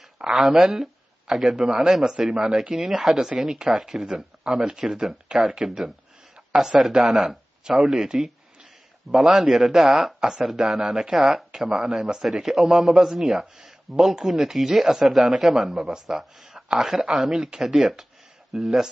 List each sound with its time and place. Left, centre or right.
0.3 s a man's voice: centre
7.0 s a man's voice: centre
15.7 s a man's voice: centre